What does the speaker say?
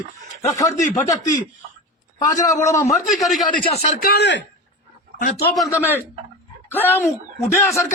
રખડતી ભટકતી પાંજરાપોળોમાં મરતી કરી કાઢી છે આ સરકારે. અને તો પણ તમે કયા મોઢે આ સરકાર?